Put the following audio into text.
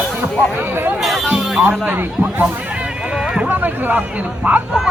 হবে আজকের এই ফুটবল টুর্নামেন্টের আজকের ভাগ্য।